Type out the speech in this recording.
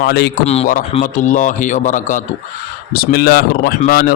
അലൈക്കും വറഹ്മത്തുള്ളാഹി വബറകാത്തു. ബിസ്മില്ലാഹിർ റഹ്മാനിർ.